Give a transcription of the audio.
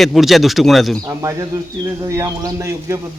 पुढच्या दृष्टिकोनातून? माझ्या दृष्टीने जर या मुलांना योग्य पद्धतीने.